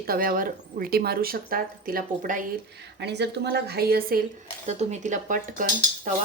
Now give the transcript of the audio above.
तव्यावर उलटी मारू शकतात, तिला पोपडा येईल. आणि जर तुम्हाला घाई असेल तर तुम्ही तिला पटकन तवा.